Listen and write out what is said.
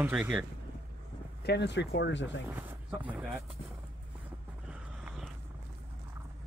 One's right here. 10 3/4, I think. Something like that.